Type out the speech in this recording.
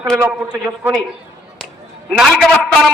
పూర్తి చేసుకుని నాలుగవ స్థానం.